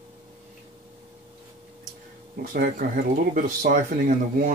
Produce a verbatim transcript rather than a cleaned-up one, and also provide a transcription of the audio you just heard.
Looks like I had a little bit of siphoning in the one.